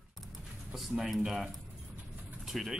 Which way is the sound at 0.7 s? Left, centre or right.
Centre.